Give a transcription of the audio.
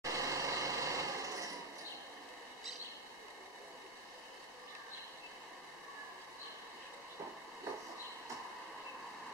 (no speech)